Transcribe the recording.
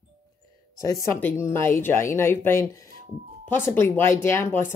So something major. You know, you've been possibly weighed down by